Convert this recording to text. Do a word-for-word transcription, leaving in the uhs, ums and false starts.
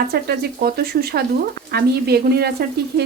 আচারটা যে কত সুস্বাদু, আমি এই বেগুনির আচারটি খেয়ে।